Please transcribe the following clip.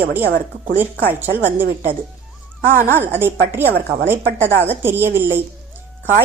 அவருக்கு குளிர்காய்ச்சல் வந்துவிட்டது. ஆனால் அதை பற்றி அவர் கவலைப்பட்டதாக தெரியவில்லை.